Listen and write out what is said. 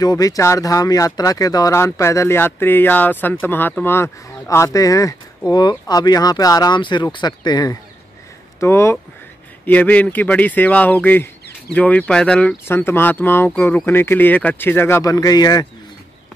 जो भी चार धाम यात्रा के दौरान पैदल यात्री या संत महात्मा आते हैं वो अब यहाँ पे आराम से रुक सकते हैं। तो ये भी इनकी बड़ी सेवा हो गई, जो भी पैदल संत महात्माओं को रुकने के लिए एक अच्छी जगह बन गई है।